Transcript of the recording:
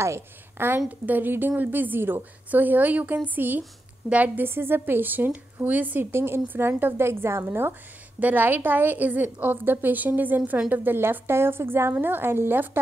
eye, and the reading will be 0. So here you can see that this is a patient who is sitting in front of the examiner. The right eye of the patient is in front of the left eye of examiner, and left